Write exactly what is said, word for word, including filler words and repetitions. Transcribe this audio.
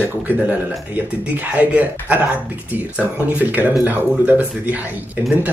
وكده، لا لا لا، هي بتديك حاجة ابعد بكتير. سامحوني في الكلام اللي هقوله ده، بس دي حقيقي، ان انت.